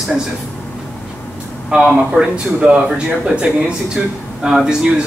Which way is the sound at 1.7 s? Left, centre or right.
Centre.